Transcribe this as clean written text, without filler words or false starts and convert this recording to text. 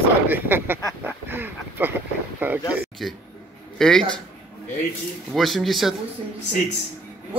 Sunday. Okay. 8, 80, 80, 6.